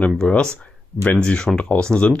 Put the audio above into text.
Verse, wenn sie schon draußen sind.